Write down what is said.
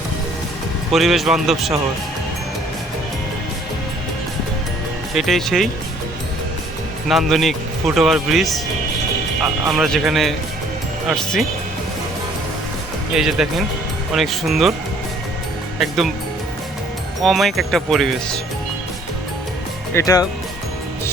পরিবেশ বান্ধব শহর। এটাই সেই নান্দনিক foot over bridge আমরা যেখানে আসছি। এই যে দেখেন, অনেক সুন্দর, একদম অমায়িক একটা পরিবেশ এটা।